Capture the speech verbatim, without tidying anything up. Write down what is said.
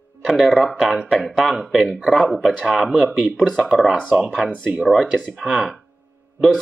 ท่านได้รับการแต่งตั้งเป็นพระอุปัชฌาย์เมื่อปีพุทธศักราช สองพันสี่ร้อยเจ็ดสิบห้า โดย